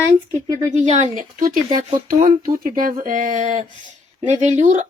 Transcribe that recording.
Підодіяльник. Тут іде котон, тут іде не велюр,